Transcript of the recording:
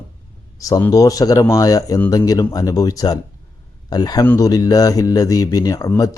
സന്തോഷകരമായ എന്തെങ്കിലും അനുഭവിച്ചാൽ അൽഹംദുലില്ലാഹില്ലദീ ബിനിഅ്മത്തി.